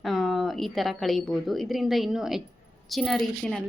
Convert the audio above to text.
ಈ ಥರ ಕಳೀಬೋದು. ಇದರಿಂದ ಇನ್ನೂ ಹೆಚ್ಚಿನ ರೀತಿಯಲ್ಲಿ.